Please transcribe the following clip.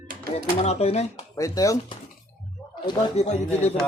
Bayad naman nato yun eh. Bayad na yun? Ay, bakit di pa i-deliver?